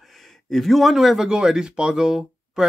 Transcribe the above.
If you want to have a go at this puzzle,